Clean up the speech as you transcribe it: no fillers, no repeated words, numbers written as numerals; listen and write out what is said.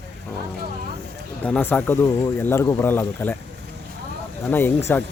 ದನ ಸಾಕೋದು ಎಲ್ಲರಿಗೂ ಬರಲ್ಲ ಅದು ಕಲೆ. ದನ ಹೆಂಗೆ ಸಾಕ್ತಾರೆ.